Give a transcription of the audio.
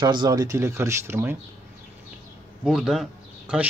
Şarj aletiyle karıştırmayın. Burada kaç